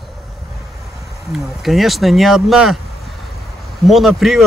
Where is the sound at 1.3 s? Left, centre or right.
Centre.